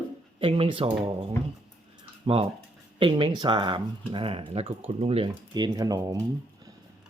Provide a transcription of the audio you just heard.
เอ็งเม้งสอง หมอบเอ็งเม้งสามนะแล้วก็คุณรุ่งเรืองกินขนม